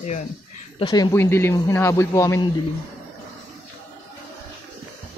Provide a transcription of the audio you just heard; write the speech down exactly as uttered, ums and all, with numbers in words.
Ayun. Tapos ayun po yung dilim. Hinahabol po kami ng dilim.